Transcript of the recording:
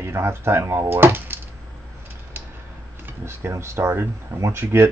You don't have to tighten them all the way. Just get them started. And once you get